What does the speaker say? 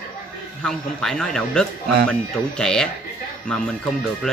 Không, không phải nói đạo đức mà mình tuổi trẻ mà mình không được lên.